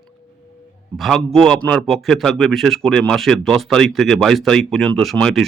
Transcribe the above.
ভাগ্য আপনার পক্ষে থাকবে, বিশেষ করে মাসের 10 তারিখ থেকে 22 তারিখ পর্যন্ত সময়টি।